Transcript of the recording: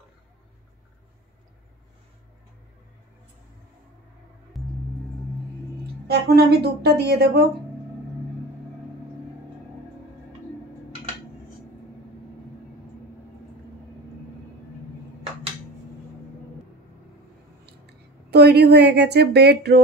এখন আমি দুধটা দিয়ে দেব। তৈরি হয়ে গেছে ব্রেড রোল।